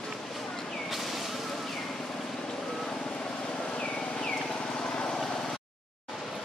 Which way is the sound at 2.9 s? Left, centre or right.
Left.